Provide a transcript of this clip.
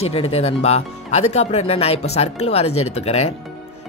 Sheet எடுத்தேன் நண்பா. அதுக்கப்புறம் என்ன, நான் இப்போ சர்க்கிள் வரைஞ்சி எடுத்துக்கிறேன்.